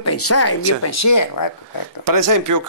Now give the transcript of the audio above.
Pensare, il mio pensiero, ecco. Per esempio,